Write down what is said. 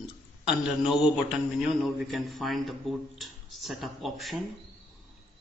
Under Nouveau button menu, now we can find the boot setup option.